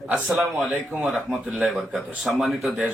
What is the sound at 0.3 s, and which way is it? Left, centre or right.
Speech, centre.